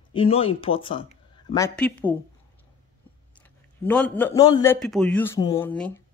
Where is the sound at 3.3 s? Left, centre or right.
Centre.